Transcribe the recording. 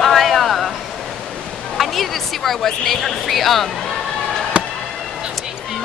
I needed to see where I was in 800 free.